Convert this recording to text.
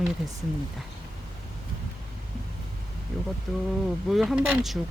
됐습니다. 이것도 물 한번 주고.